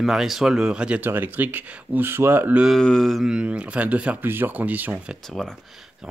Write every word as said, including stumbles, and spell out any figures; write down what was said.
Démarrer soit le radiateur électrique ou soit le, enfin de faire plusieurs conditions en fait. Voilà.